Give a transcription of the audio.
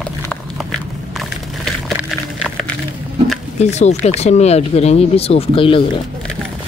ये soft action में add करेंगे, भी सॉफ्ट का ही लग रहा है।